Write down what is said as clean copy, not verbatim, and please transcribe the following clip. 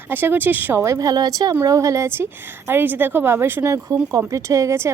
আশা করছি সবাই ভালো আছে, আমরাও ভালো আছি। আর এই যে দেখো বাবাই সোনার ঘুম কমপ্লিট হয়ে গেছে।